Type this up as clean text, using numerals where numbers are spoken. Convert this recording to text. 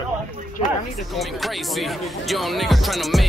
Going crazy, young nigga tryna make.